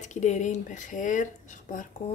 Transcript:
كي دايرين؟ بخير؟ أخباركم؟